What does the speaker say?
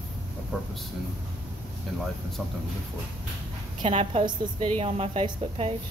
A purpose in life and something to live for. Can I post this video on my Facebook page?